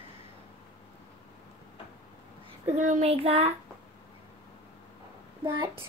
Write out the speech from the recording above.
We're gonna make that.